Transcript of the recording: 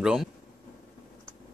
Hembrom.